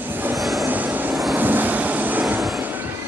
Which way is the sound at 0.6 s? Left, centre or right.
Right.